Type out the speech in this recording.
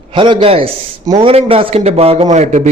Hello guys, morning ടാസ്കിന്റെ ഭാഗമായിട്ട്.